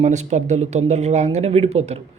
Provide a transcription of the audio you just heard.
మనస్పర్ధలు తొందరలు రాగానే విడిపోతారు.